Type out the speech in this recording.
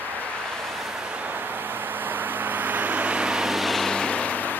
(no speech)